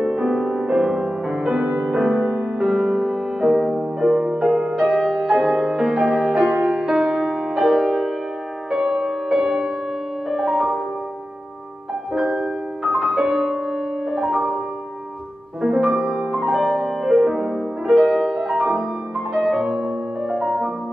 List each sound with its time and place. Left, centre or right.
0.0 s music: centre
2.1 s music: centre
4.8 s music: centre
12.1 s music: centre
15.6 s music: centre
16.5 s music: centre